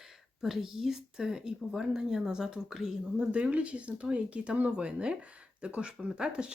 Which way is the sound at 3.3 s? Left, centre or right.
Right.